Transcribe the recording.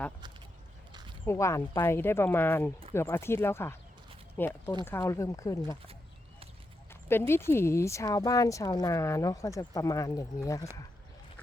หว่านไปได้ประมาณเกือบอาทิตย์แล้วค่ะ เนี่ยต้นข้าวเริ่มขึ้นละ เป็นวิถีชาวบ้านชาวนาเนาะก็จะประมาณอย่างนี้ค่ะ